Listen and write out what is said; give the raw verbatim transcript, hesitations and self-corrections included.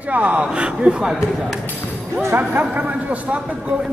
Job. Give me five. Good job. Come, come, come, Angelo. Stop it. Go in.